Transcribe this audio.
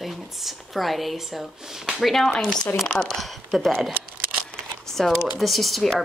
It's Friday, so right now I'm setting up the bed. So this used to be our